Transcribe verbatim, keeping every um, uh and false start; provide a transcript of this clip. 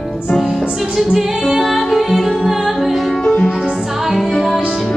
So today at eight eleven, I decided I should.